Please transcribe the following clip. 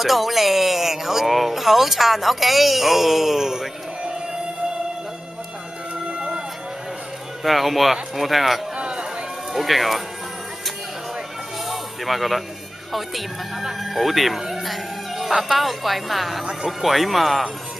都好靚，好好襯，OK。好，thank you。得啊，好唔好啊？好唔好聽啊？好勁啊嘛？點啊？覺得？好掂啊！好掂。係，爸爸好鬼馬。好鬼馬。